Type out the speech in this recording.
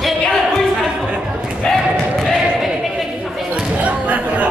Weg, weg, weg, weg.